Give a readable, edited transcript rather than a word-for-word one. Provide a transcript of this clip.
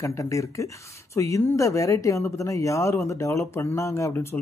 Content இருக்குது. So இந்த variety வந்து பார்த்தீங்கன்னா யார் வந்து டெவலப் பண்ணாங்க அப்படின்னு சொல்லி.